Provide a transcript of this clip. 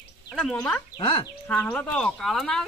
એટલે મોમા. હા. હાલો તો કાળા ના.